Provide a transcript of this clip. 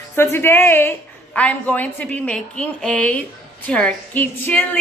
So today, I'm going to be making a turkey chili.